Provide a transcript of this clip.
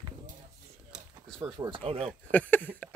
His first words, oh no.